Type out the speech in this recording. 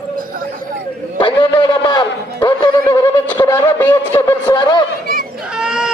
12వ number పోటీ నుండి విరమించుకున్నారు BHK bulls వారు.